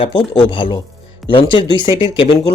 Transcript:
নিরাপদ ও ভালো। লঞ্চের দুই সাইডের কেবিনগুলো।